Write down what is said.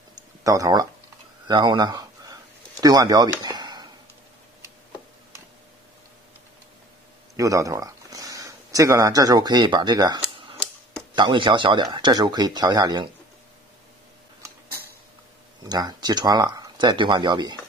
到头了，然后呢，兑换表笔，又到头了。这个呢，这时候可以把这个档位调小点，这时候可以调一下零。你看击穿了，再兑换表笔。